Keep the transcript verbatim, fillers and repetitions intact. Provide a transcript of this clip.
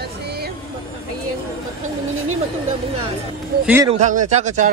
ꯍꯌꯦꯡ ꯃꯊꯪ ꯅꯨꯃꯤꯠ ꯅꯤꯅꯤ ꯃꯇꯨꯡꯗ ꯑꯃꯨꯛ ꯂꯥꯛꯑꯒꯦ꯫ ꯁꯤꯒꯤ ꯅꯨꯡꯊꯥꯡꯗ ꯆꯥꯛꯀ ꯆꯥꯔ।